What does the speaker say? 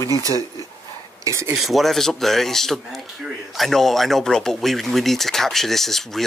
We need to, if whatever's up there is stood. Mad curious. I know, bro, but we need to capture this as real.